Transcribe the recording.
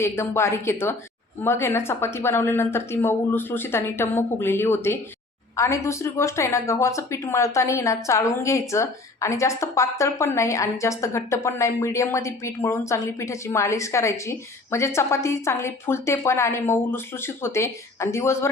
एकदम बारीक येतं. मग आहे ना चपाती बनवल्यानंतर ती मऊ लुसलुशीत आणि टम्म फुगलेली होते. आणि दुसरी गोष्ट आहे ना, गव्हाचं पीठ मळताना ना चाळून घ्यायचं आणि जास्त पातळ पण नाही आणि जास्त घट्ट पण नाही, मीडियममध्ये पीठ मळून चांगली पिठाची मालिश करायची, म्हणजे चपाती चांगली फुलते पण आणि मऊ लुसलुशीत होते आणि दिवसभर.